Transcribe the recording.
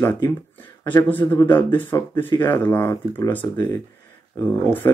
La timp, așa cum se întâmplă de fapt de fiecare dată la tipurile astea de ofertă.